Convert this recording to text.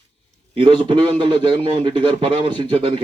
ఈరోజు పులివెందుల్లో జగన్మోహన్ రెడ్డి గారు పరామర్శించేదానికి.